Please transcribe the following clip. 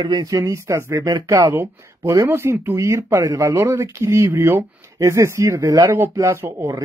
Intervencionistas de mercado, podemos intuir para el valor de equilibrio, es decir, de largo plazo o